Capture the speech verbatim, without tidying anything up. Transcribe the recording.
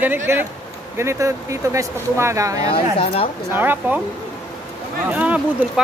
Ganito, ganito, ganito dito guys pag umaga. Ayan. Sana ako. Sarap oh. Ah, budol pa.